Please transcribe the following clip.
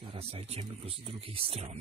Zaraz zajdziemy go z drugiej strony.